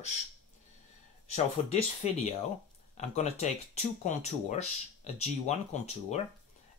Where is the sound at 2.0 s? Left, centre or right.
Centre.